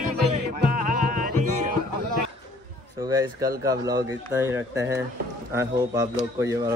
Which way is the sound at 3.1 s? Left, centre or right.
Centre.